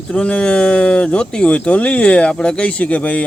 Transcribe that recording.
મિત્રોને જોતી હોય તો લઈએ. આપણે કહીશું કે ભાઈ.